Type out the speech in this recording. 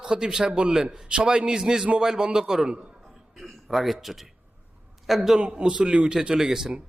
খতিব সাহেব বললেন, সবাই নিজ নিজ মোবাইল বন্ধ করুন। রাগের চোটে একজন মুসল্লি উঠে চলে গেছেন।